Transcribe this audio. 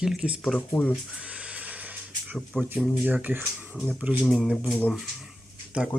Кількість порахую, щоб потім ніяких непорозумінь не було. Так.